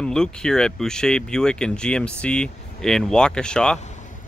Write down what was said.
I'm Luke here at Boucher Buick and GMC in Waukesha.